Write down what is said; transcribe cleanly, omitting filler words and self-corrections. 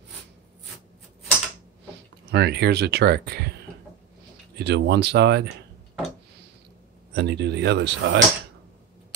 Alright, here's a trick. You do one side, then you do the other side.